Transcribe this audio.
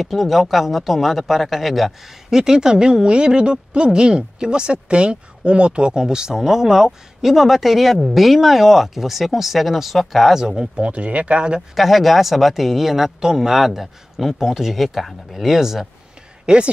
Plugar o carro na tomada para carregar. E tem também um híbrido plug-in, que você tem um motor a combustão normal e uma bateria bem maior, que você consegue na sua casa, algum ponto de recarga, carregar essa bateria na tomada, num ponto de recarga, beleza? Esse